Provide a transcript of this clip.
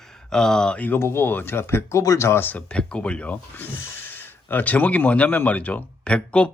이거 보고 제가 배꼽을 잡았어요. 배꼽을요. 제목이 뭐냐면 말이죠. 배꼽.